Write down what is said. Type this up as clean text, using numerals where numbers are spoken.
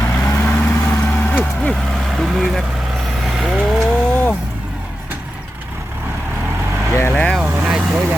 ดูมือครับ โอ้ แย่แล้วหัวหน้าโชย